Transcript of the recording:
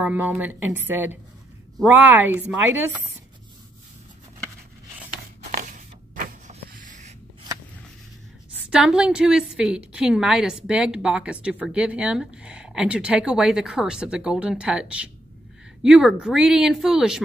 A moment and said, "Rise, Midas." Stumbling to his feet, King Midas begged Baucis to forgive him and to take away the curse of the golden touch. "You were greedy and foolish,